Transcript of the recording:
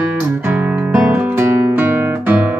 (no speech)